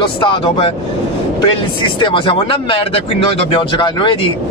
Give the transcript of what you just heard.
Lo Stato, per il sistema siamo una merda e quindi noi dobbiamo giocare lunedì.